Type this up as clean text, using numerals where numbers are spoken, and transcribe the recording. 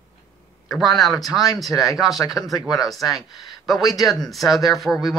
Run out of time today. Gosh, I couldn't think what I was saying. But we didn't, so therefore we